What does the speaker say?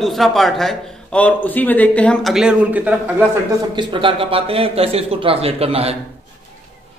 दूसरा पार्ट है और उसी में देखते हैं हम अगले रूल की तरफ, अगला सेंटेंस हम किस प्रकार का पाते हैं, कैसे इसको ट्रांसलेट करना है।